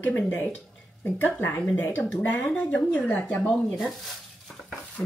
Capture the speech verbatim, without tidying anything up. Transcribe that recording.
Cái mình để mình cất lại, mình để trong tủ đá đó, giống như là chà bông vậy đó. Mình.